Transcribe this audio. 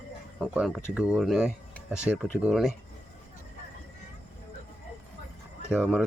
Ang kuan po siguro ni oy. Asir po siguro ni. So.